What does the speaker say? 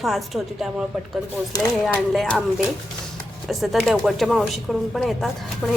Fast होती, त्यामुळे पटकन पोचले. हे आणले आंबे. असं तर देवगडच्या मावशीकडून पण येतात, पण.